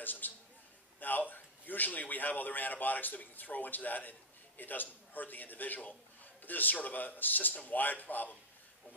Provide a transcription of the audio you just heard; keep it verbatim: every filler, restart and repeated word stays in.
Now, usually we have other antibiotics that we can throw into that and it doesn't hurt the individual. But this is sort of a, a system-wide problem. When